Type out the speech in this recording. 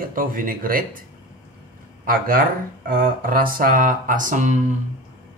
Atau vinaigrette agar rasa asam.